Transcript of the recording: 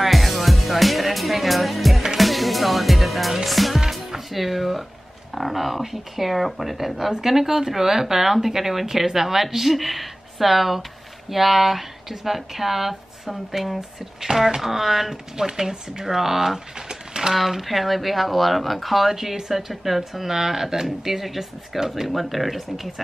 Alright everyone, so I finished my notes. I pretty much consolidated them to, I don't know if you care what it is. I was gonna go through it, but I don't think anyone cares that much. So yeah, just about caths, some things to chart on, what things to draw. Apparently we have a lot of oncology, so I took notes on that. And then these are just the skills we went through just in case.